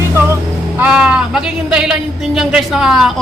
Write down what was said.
Dito, magiging dahilan din yan guys na.